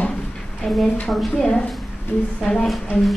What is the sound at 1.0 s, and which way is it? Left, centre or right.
A woman's voice, centre.